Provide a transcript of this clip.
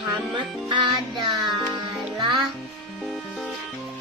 Muhammad adalah.